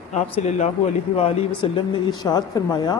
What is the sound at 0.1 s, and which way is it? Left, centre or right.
Speech, left.